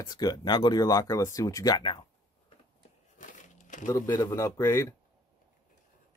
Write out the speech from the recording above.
That's good. Now go to your locker. Let's see what you got now. A little bit of an upgrade.